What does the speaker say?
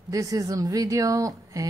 This is on video.